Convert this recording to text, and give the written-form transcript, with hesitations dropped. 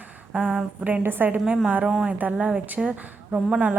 ரெண்டு சைடுமே மரம் இதெல்லாம் வச்சு ரொம்ப நல்லா.